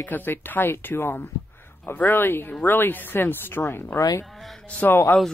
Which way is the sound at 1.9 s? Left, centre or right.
Left.